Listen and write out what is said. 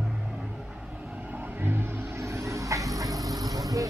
Okay.